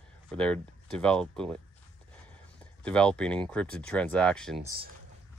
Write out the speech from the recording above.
where they're developing encrypted transactions.